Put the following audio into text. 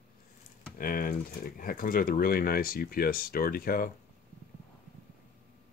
And it comes with a really nice UPS store decal.